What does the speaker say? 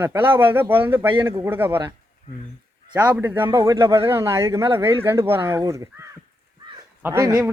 பலாப்பழத்தை பொழந்து பையனுக்கு கொடுக்க போகிறேன். சாப்பிட்டு தம்ப வீட்டில் பார்த்துக்க. நான் இதுக்கு மேலே வெயில் கண்டு போகிறேன் ஊருக்கு. அப்படியே நீ.